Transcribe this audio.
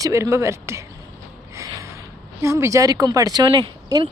വരുമ്പോൾ വരട്ടെ. ഞാൻ വിചാരിക്കും, പഠിച്ചോനെ, എനിക്ക്.